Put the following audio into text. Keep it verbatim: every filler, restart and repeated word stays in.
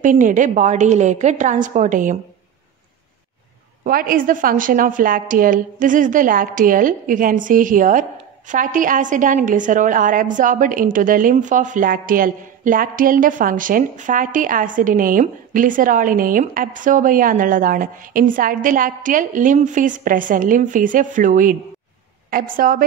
പിന്നീട് ബോഡിയിലേക്ക് transport ചെയ്യും. What is the function of lacteal? This is the lacteal. You can see here. Fatty acid and glycerol are absorbed into the lymph of lacteal. ലാക്ടിയലിൻ്റെ function fatty ആസിഡിനെയും ഗ്ലിസറോളിനെയും absorb ചെയ്യുക എന്നുള്ളതാണ്. Inside the lacteal, lymph is present. Lymph is a fluid. Absorb.